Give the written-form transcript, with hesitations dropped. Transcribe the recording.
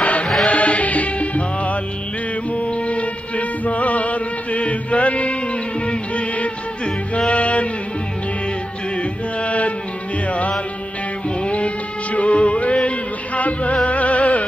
علموك تسهر تغني تغني تغني، علموك شوق الحبايب.